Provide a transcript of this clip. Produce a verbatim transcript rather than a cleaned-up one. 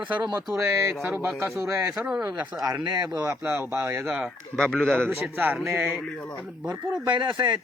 सर्व मथुर आहे, सर्व बकासूर आहे, सर्व असं हरणे आहे, ब- आपला बा- याचा बबलू दादा. बबलू शेठचा हरणे आहे, भरपूर बैल असे आहेत.